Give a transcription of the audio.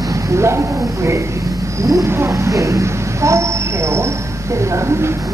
London Bridge, New Cross Gate, Park Hill, Fulham.